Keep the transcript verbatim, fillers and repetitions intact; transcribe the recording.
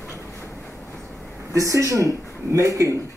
Decision making.